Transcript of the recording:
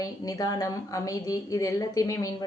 நிதானம், அமைதி இது எல்லாத்தையுமே மீன்.